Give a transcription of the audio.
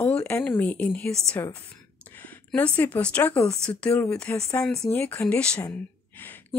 Old enemy in his turf. Nosipho struggles to deal with her son's new condition.